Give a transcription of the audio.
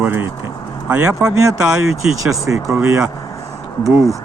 Говорити. А я пам'ятаю ті часи, коли я був.